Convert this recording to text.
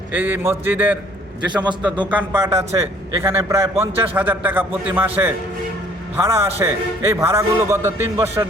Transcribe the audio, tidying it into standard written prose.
এই মসজিদের যে সমস্ত দোকানপাট আছে, এখানে প্রায় 50,000 টাকা প্রতি মাসে ভাড়া আসে। এই ভাড়াগুলো গত 3 বছর।